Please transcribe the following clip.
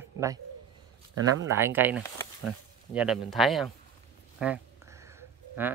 Đây nấm đại cây nè, gia đình mình thấy không ha.